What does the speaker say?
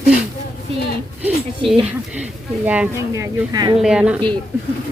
สี่ สี่ อย่าง ยังเหลืออยู่ ยังเหลือเนาะ กีบ.